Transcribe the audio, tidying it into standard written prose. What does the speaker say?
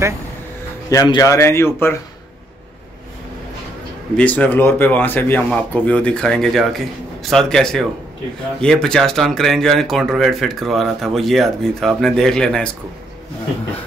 ये हम जा रहे हैं जी ऊपर 20वें फ्लोर पे, वहाँ से भी हम आपको व्यू दिखाएंगे जाके। साथ कैसे हो? ठीक ठाक। ये 50 टन क्रेन जो है counter weight fit करवा रहा था, वो ये आदमी था, आपने देख लेना इसको।